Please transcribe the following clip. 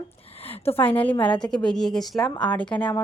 তো ফাইনালি মেলা থেকে বেরিয়ে গেছিলাম। আর এখানে আমার।